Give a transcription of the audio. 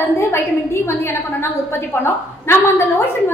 வந்து vitamin D வந்து என்ன பண்ணணும்னா உற்பத்தி பண்ணோம். நம்ம அந்த லோஷன்.